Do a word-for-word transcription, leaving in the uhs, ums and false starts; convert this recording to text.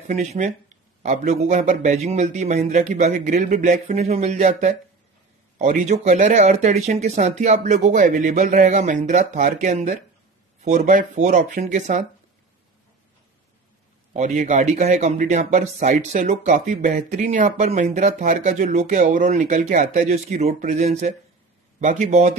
Finish में आप लोगों को यहाँ पर बैजिंग मिलती है महिंद्रा की। बाकी ग्रिल भी ब्लैक फिनिश में मिल जाता है। और ये जो कलर है अर्थ एडिशन के साथ ही आप लोगों को अवेलेबल रहेगा महिंद्रा थार के अंदर four by four option के साथ। और ये गाड़ी का है कंप्लीट यहाँ पर साइड से लुक काफी बेहतरीन यहाँ पर महिंद्रा थार का जो लुक है ओवरऑल निकल के आता है, जो इसकी रोड प्रेजेंस है। बाकी बहुत।